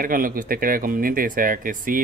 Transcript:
Con lo que usted crea conveniente, sea que sí.